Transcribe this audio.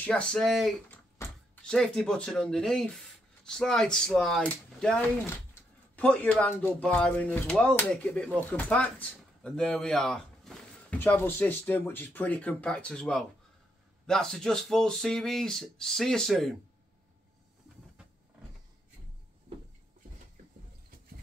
Chassis, safety button underneath, slide, slide down, put your handlebar in as well, make it a bit more compact, and there we are. Travel system, which is pretty compact as well. That's the Justfold series. See you soon.